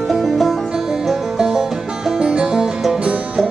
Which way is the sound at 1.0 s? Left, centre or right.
Centre.